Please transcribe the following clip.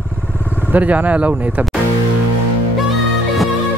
उधर जाना अलाउ नहीं था।